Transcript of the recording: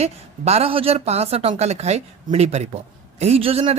12,500 ଟଙ୍କା ଲେଖାଏଁ ମିଳିପାରିବ। ଏହି ଯୋଜନାରେ।